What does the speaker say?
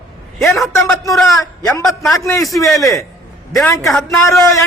ಏನ್ 1984ನೇ ಇಸ್ವಿಯಲ್ಲಿ ದಿನಾಂಕ 16.